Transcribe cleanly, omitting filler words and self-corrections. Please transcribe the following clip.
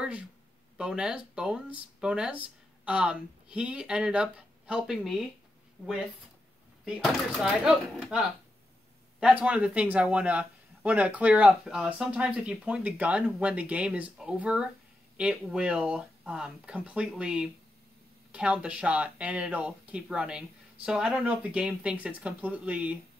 Bonez, he ended up helping me with the underside. Oh, that's one of the things I wanna clear up. Sometimes if you point the gun when the game is over, it will completely count the shot and it'll keep running. So I don't know if the game thinks it's completely